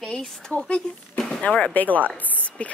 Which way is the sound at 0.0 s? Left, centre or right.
Centre.